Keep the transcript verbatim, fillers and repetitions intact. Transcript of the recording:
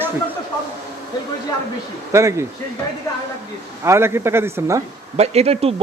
আপনার তো সব সেল করেছি আরো বেশি। তাই নাকি? শেষ গাড়ি থেকে আড়াই লাখ দিয়েছি। আড়াই লাখের টাকা দিচ্ছেন না ভাই? এটা একটু।